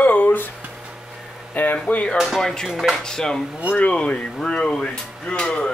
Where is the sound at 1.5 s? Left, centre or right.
Left.